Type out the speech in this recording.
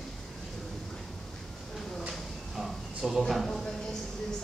啊，说说看。 Open case 是。